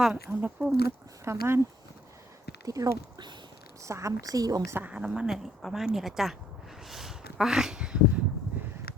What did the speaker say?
อุณหภูมิมันประมาณ ติดลบ3-4 องศาประมาณนี้ประมาณนี้ละจ้ะ ไป